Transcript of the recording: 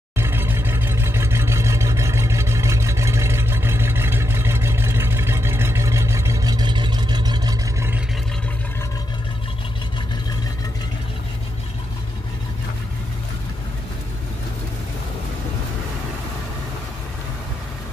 (no speech)